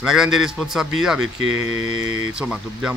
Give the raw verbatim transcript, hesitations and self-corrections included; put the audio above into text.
Una grande responsabilità perché insomma dobbiamo